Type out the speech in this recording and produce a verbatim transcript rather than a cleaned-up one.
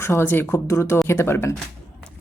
সহজেই খুব দ্রুত খেতে পারবেন।